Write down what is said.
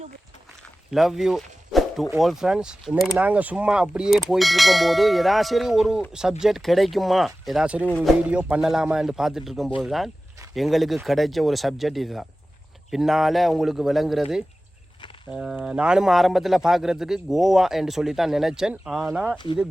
Love you to all friends. இன்றைக்கி நாங்கள் சும்மா அப்படியே போயிட்டு இருக்கும்போது ஏதாச்சும் ஒரு சப்ஜெக்ட் கிடைக்குமா, ஏதாச்சும் ஒரு வீடியோ பண்ணலாமான்னு பார்த்துட்டு இருக்கும்போது தான் எங்களுக்கு கிடைச்ச ஒரு சப்ஜெக்ட் இதுதான். பின்னால் உங்களுக்கு விளங்குறது. நானும் ஆரம்பத்தில் பார்க்குறதுக்கு கோவா என்று சொல்லி தான் நினச்சேன். ஆனால் இது.